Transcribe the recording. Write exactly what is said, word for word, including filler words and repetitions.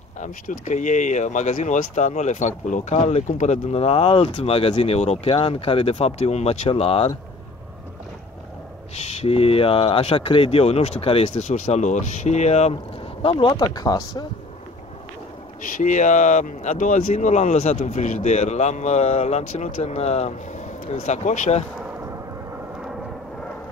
Am știut că ei, magazinul ăsta nu le fac pe local, le cumpără din un alt magazin european, care de fapt e un măcelar. Și așa cred eu, nu știu care este sursa lor. Și l-am luat acasă și a doua zi nu l-am lăsat în frigider, l-am, l-am ținut în, în sacoșă.